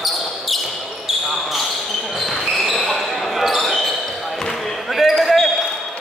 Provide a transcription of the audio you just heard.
佢哋。